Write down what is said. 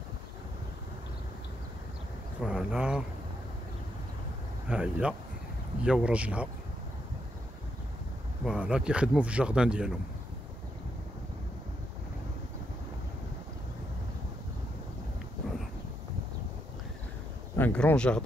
Voilà، ها هي هي وراجلها. Voilà، كيخدموا في ال jardin ديالهم. Voilà، un grand jardin.